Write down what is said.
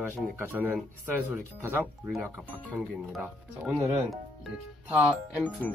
안녕하십니까. 저는 햇살소리 기타장 물리학과 박현규입니다. 자, 오늘은 이게 기타 앰프인데.